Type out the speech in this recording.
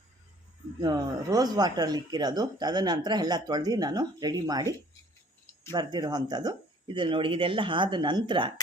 Rose ವಾಟರ್ಲಿ ಇಕ್ಕಿರೋದು. ತದನಂತರ ಎಲ್ಲ ತೊಳೆದು ನಾನು ರೆಡಿ ಮಾಡಿ ಬರೆದಿರೋ ಅಂಥದ್ದು ಇದು ನೋಡಿ. ಇದೆಲ್ಲ ಆದ ನಂತರ.